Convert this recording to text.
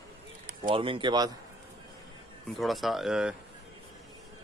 Warming के बाद हम थोड़ा सा।